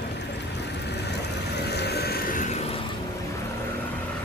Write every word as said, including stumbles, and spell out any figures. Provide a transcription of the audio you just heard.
(no speech)